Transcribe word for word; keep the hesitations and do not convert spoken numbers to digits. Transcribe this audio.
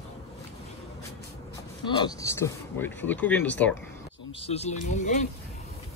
Oh, it's just to wait for the cooking to start. Some sizzling ongoing.